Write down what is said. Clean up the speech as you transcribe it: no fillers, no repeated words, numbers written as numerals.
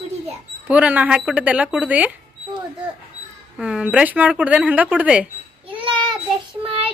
ಪೂರ ನಾ ಹಾಕಿ ಕೊಟ್ಟಿದ್ದೆಲ್ಲ ಕುಡ್ದಿ? ಬ್ರಷ್ ಮಾಡಿ ಕುಡ್ದೇನು ಹಂಗ ಕುಡ್ದೆ? ಇಲ್ಲ, ಬ್ರಷ್.